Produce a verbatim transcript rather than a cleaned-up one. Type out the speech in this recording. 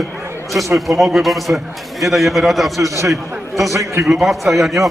Przyszły, pomogły, bo my sobie nie dajemy rady, a przecież dzisiaj dożynki w Lubawce, a ja nie mam.